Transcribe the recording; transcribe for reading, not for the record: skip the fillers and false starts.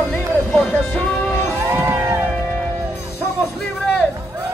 Libres por Jesús. Somos libres.